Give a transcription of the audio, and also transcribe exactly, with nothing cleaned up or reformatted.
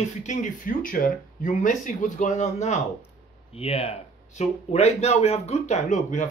If you think the future, you're missing what's going on now. Yeah. So right now we have good time. Look, we have.